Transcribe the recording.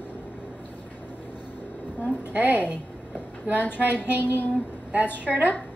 Okay, you want to try hanging that shirt up?